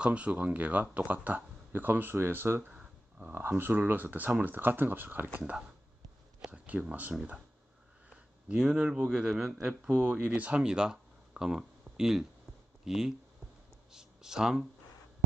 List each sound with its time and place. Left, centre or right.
0.0 s speech: centre; by 2.6 s right
2.6 s a sound: centre
3.4 s speech: right
5.4 s speech: centre
8.1 s speech: centre